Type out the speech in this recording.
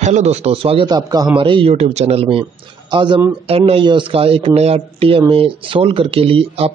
Hello दोस्तों, स्वागत है आपका हमारे YouTube channel में। आज हम NIOS का एक नया TMA solve करके लिए।